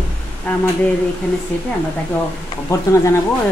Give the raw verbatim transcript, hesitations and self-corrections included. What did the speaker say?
আমাদের এখানে সেটে, আমরা তাকে অভ্যর্থনা জানাবো।